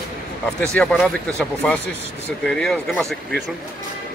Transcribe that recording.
Αυτές οι απαράδεκτες αποφάσεις της εταιρείας δεν μας εκπλήσσουν.